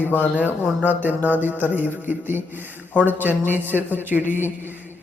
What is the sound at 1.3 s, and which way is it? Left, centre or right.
Speech, right.